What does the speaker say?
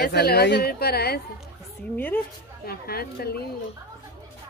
Eso le va a servir para eso. Sí, mire. Ajá, está lindo.